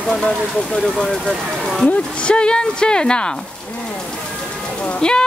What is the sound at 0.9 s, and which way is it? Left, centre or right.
Speech, centre.